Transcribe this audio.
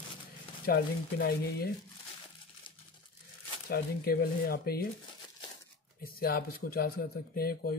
Charging pin आई है, ये charging cable है यहाँ पे, ये इससे आप इसको चार्ज कर सकते हैं। कोई।